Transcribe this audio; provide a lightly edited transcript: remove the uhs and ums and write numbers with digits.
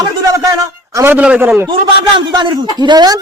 আমার দুলাভাই কয় না। আমার দুলাভাই কোন? তোর বাপ রাম তুই জানির। কি রে?